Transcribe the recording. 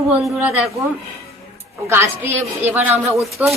বন্ধুরা দেখো, গাছটি এবার আমরা অত্যন্ত